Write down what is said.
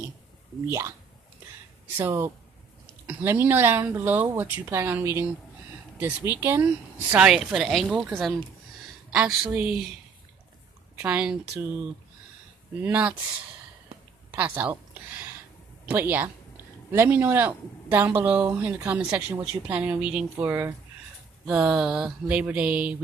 Yeah. So let me know down below what you plan on reading this weekend. Sorry for the angle, because I'm actually trying to not pass out. But yeah, let me know down below in the comment section what you're planning on reading for the Labor Day.